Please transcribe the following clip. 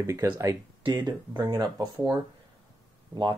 Because I did bring it up before. Lots.